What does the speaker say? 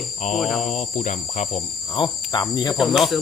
อ๋อ ปู่ดำ ปู่ดำครับผม เอาตามนี้ครับผมเนาะ